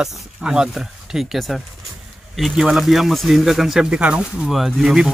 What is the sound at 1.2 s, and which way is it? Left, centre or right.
Speech, centre.